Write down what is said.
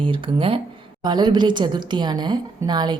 இருக்குங்க. வளர்பிறை சதுர்த்தியான நாளை.